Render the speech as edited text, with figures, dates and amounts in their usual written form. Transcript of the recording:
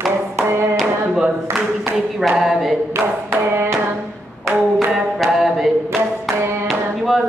Yes, ma'am. He was a sneaky, sneaky rabbit. Yes, ma'am. Old Jack Rabbit. Yes, ma'am. He was